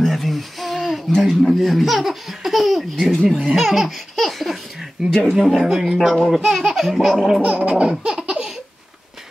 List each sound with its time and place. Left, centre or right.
0.0 s a sound: centre
3.4 s laughter: centre
5.0 s speech: centre
6.3 s laughter: centre
7.4 s laughter: right
7.9 s laughter: centre